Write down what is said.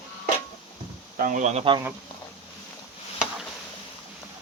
ตั้งไว้ก่อนสักพักครับ